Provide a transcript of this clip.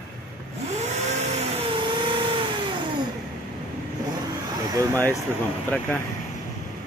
Los dos maestros Mamatraca.